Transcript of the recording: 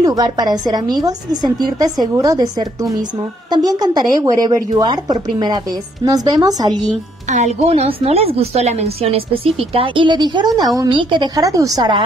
Lugar para hacer amigos y sentirte seguro de ser tú mismo. También cantaré Wherever You Are por primera vez. Nos vemos allí. A algunos no les gustó la mención específica y le dijeron a Umi que dejara de usar a